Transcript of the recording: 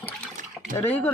এটা।